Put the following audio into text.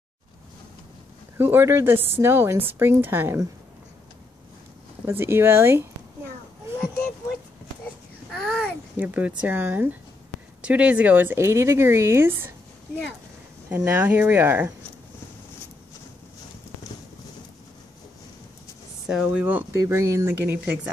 Who ordered the snow in springtime? Was it you, Ellie? No. Put this on. Your boots are on. 2 days ago it was 80 degrees. No. And now here we are. So we won't be bringing the guinea pigs out.